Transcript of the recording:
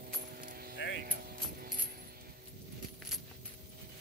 There you go.